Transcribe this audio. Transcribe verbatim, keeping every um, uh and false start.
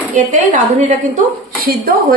এতেই রাঁধুনিটা কিন্তু সিদ্ধ হয়ে।